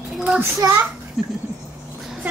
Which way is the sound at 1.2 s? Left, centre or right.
Centre.